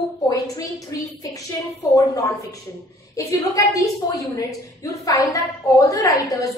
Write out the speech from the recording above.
poetry, 3, fiction, 4, non-fiction. If you look at these 4 units, you'll find that all the writers